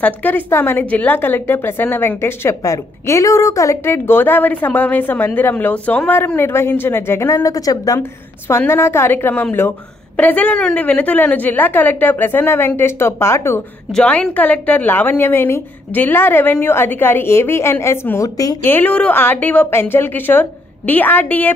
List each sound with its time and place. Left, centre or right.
0.0 s a woman's voice: left
0.8 s a woman's voice: left
3.8 s a woman's voice: left
6.1 s a woman's voice: left
8.5 s a woman's voice: left
9.3 s a woman's voice: left
13.9 s a woman's voice: left
14.9 s a woman's voice: left
18.6 s a woman's voice: left
18.9 s a woman's voice: left
19.7 s a woman's voice: left